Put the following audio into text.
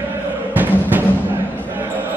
(no speech)